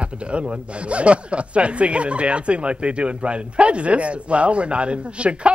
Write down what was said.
Happen to own one, by the way, start singing and dancing like they do in Bride and Prejudice. Well, we're not in Chicago.